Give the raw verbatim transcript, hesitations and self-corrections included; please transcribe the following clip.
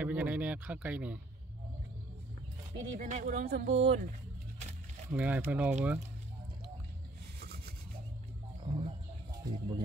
เป็นจังไดเนี่ยข้างไกลนี่ ปีนี้เป็นไงอุดมสมบูรณ์ เหนื่อยเพิ่นรอเบิ่ง บ่.